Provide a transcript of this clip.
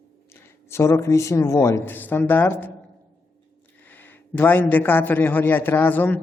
48 вольт. Стандарт. Два індикатори горять разом.